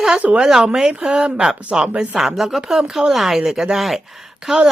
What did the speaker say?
ถ้าสมมติว่าเราไม่เพิ่มแบบ2เป็น3เราก็เพิ่มเข้าลายเลยก็ได้เข้า